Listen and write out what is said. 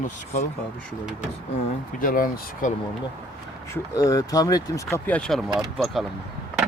Sıkalım. Abi şurada biraz. Hı, vidalarını sıkalım onu da. Şu tamir ettiğimiz kapıyı açalım abi, bakalım.